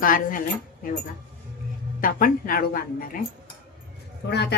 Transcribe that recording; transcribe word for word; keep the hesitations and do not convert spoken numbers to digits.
गार झालंय, हे बघा. आता आपण लाडू बांधणार आहे. थोडा आता.